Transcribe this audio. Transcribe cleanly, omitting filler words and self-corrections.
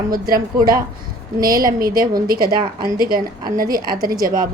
సముద్రం కూడా నేల మీదే ఉంది కదా అన్నది అతని జవాబు.